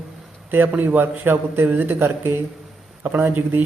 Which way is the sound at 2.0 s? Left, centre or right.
Right.